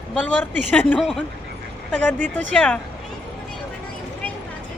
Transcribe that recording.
Balwarte siya noon. Taga dito siya.